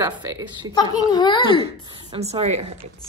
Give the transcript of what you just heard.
That face. She fucking hurts. I'm sorry it hurts.